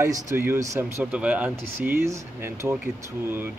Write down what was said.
To use some sort of anti-seize and torque it to